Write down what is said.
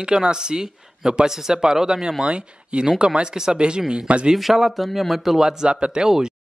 Que eu nasci, meu pai se separou da minha mãe e nunca mais quis saber de mim. Mas vive charlatando minha mãe pelo WhatsApp até hoje.